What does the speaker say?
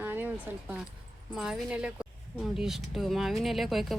ನಾನೇ ಒಂದು ಸ್ವಲ್ಪ ಮಾವಿನ ಎಲೆ ನೋಡಿ, ಇಷ್ಟು ಮಾವಿನ ಎಲೆ ಕೊಯ್ಕೊ.